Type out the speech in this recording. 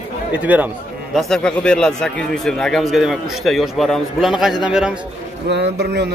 Aytib beramiz. Доставка qilib beriladi 800 ming so'mdan. Akamizga demak 3 ta yosh baramiz. Bularni qanchadan beramiz? Bularni 1 million.